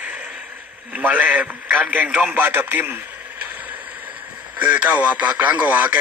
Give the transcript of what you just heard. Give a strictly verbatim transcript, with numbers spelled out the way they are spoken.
มาแลการแข่งส้มปลาทับทิม คือถ้าว่าปากกลางก็ว่าแก